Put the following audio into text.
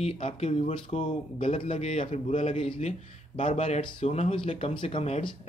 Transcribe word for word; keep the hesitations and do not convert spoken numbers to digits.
आपके व्यूवर्स को गलत लगे या फिर बुरा लगे, इसलिए बार बार एड्स शो ना हो, इसलिए कम से कम एड्स।